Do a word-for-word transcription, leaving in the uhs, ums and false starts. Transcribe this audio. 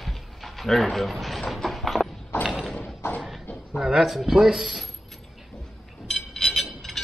There you go. Now that's in place.